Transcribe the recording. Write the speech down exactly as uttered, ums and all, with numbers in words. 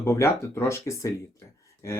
Добавляти трошки селітри.